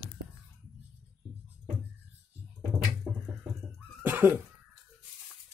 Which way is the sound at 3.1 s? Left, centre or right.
Right.